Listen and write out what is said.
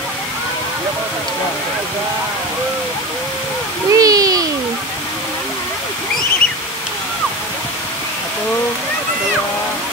Wih. Satu, dua.